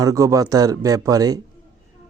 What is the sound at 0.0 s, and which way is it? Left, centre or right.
Speech, centre.